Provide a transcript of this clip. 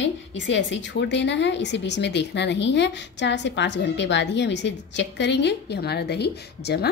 इसे ऐसे ही छोड़ देना है, इसे बीच में देखना नहीं है। 4 से 5 घंटे बाद ही हम इसे चेक करेंगे कि हमारा दही जमा।